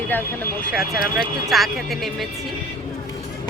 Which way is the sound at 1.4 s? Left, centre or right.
Centre.